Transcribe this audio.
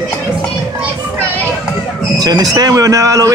Turn the steering wheel now, Eloise.